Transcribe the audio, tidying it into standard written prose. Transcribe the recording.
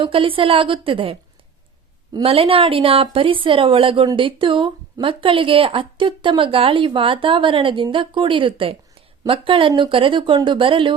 ಕಲಿಸಲಾಗುತ್ತಿದೆ. ಮಲೆನಾಡಿನ ಪರಿಸರ ಒಳಗೊಂಡಿದ್ದು ಮಕ್ಕಳಿಗೆ ಅತ್ಯುತ್ತಮ ಗಾಳಿ ವಾತಾವರಣದಿಂದ ಕೂಡಿರುತ್ತೆ. ಮಕ್ಕಳನ್ನು ಕರೆದುಕೊಂಡು ಬರಲು.